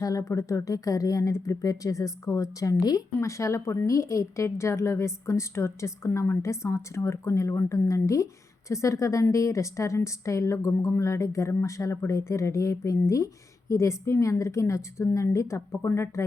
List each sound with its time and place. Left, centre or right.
0.0 s speech: left